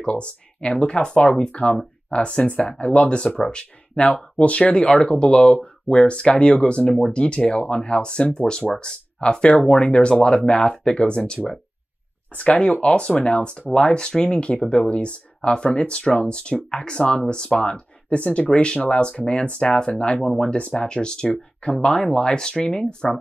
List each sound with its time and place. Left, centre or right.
0.1 s speech: left
12.8 s speech: left
20.1 s speech: centre
20.4 s speech: left